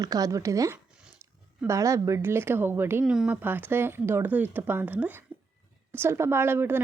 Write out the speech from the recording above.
ಕಾದ್ಬಿಟ್ಟಿದೆ. ಭಾಳ ಬಿಡಲಿಕ್ಕೆ ಹೋಗಬೇಡಿ. ನಿಮ್ಮ ಪಾತ್ರೆ ದೊಡ್ಡದು ಇತ್ತಪ್ಪ ಅಂತಂದರೆ ಸ್ವಲ್ಪ ಭಾಳ ಬಿಟ್ಟರೆ.